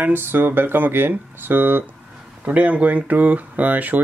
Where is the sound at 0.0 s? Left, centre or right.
Right.